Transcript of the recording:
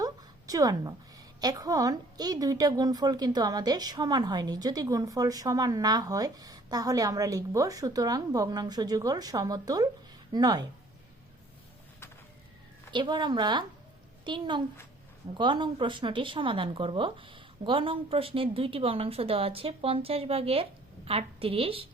54। এখন এই দুইটা গুণফল কিন্তু আমাদের সমান হয়নি। যদি গুণফল সমান না হয় তাহলে আমরা লিখব সুতরাং ভগ্নাংশ যুগল সমতুল নয়। এবার আমরা 3 নং গ নং প্রশ্নটি সমাধান করব। গ নং প্রশ্নে দুইটি ভগ্নাংশ দেওয়া আছে, 50 ভাগের 38।